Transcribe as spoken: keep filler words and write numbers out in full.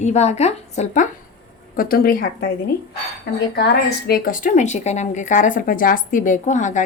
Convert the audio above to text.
ಇವಾಗ ಸ್ವಲ್ಪ ಕೊತ್ತಂಬರಿ ಹಾಕ್ತಾಯಿದ್ದೀನಿ. ನಮಗೆ ಖಾರ ಎಷ್ಟು ಬೇಕಷ್ಟು ಮೆಣಸಿನ್ಕಾಯಿ, ನಮಗೆ ಖಾರ ಸ್ವಲ್ಪ ಜಾಸ್ತಿ ಬೇಕು, ಹಾಗಾಗಿ.